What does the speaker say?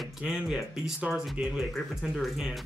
Again, we have Beastars again, we have Great Pretender again.